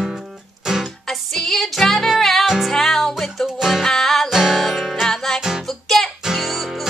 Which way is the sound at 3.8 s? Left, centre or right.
Centre.